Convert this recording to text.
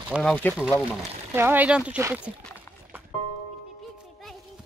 Oni mají teplou hlavu, mama. Jo, já jí dám tu čepici.